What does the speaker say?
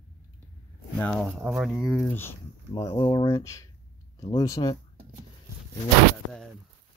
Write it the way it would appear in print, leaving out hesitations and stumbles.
Now, I've already used my oil wrench to loosen it. It wasn't that bad.